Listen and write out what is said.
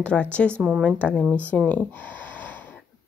Pentru acest moment al emisiunii.